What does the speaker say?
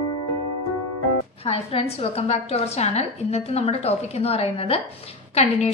Hi friends, welcome back to our channel. ഇന്നത്തെ നമ്മുടെ topic എന്ന് പറയുന്നത് കണ്ടിന്യൂഷൻ.